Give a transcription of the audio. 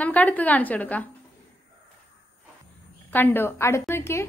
നമുക്ക് അടുത്ത് കാണിച്ചു കൊടുക്കാം. കണ്ടോ, അടുത്ത് നോക്കിയേ.